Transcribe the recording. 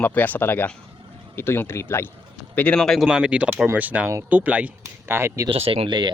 Mapwersa talaga. Ito yung 3 ply. Pwede naman kayong gumamit dito ka-farmers ng 2 ply kahit dito sa second layer.